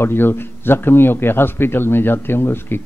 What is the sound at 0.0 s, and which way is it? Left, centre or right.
A man's voice, left.